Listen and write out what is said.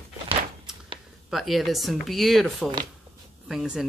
But yeah, there's some beautiful things in